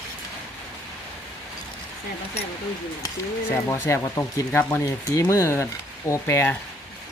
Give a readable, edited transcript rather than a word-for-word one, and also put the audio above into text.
แซ่บบ่แซ่บก็ต้องกินอะฝีมือ แซ่บบ่แซ่บก็ต้องกินครับมื้อนี้ฝีมือโอแปร